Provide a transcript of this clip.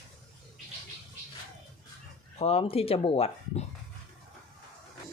พร้อมที่จะบวช